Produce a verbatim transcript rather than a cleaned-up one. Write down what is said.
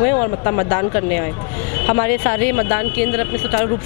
हुए और मतलब मतदान करने आए। हमारे सारे मतदान केंद्र अपने सुचारू रूप।